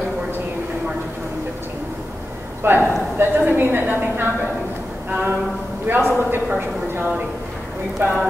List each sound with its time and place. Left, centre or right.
2.6 s a woman's voice: right